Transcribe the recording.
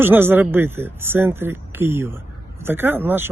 Можна зробити в центрі Києва. Така наша.